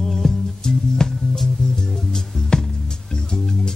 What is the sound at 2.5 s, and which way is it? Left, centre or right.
Music, left.